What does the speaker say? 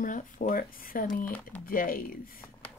For sunny days.